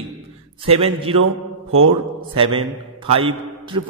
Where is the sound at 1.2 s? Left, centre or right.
Right.